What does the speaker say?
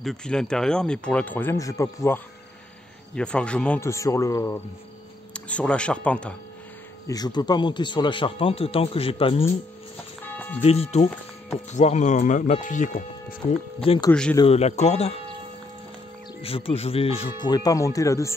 Depuis l'intérieur, mais pour la troisième, je vais pas pouvoir. Il va falloir que je monte sur la charpente. Et je peux pas monter sur la charpente tant que j'ai pas mis des liteaux pour pouvoir m'appuyer, quoi. Parce que bien que j'ai la corde, je pourrais pas monter là-dessus.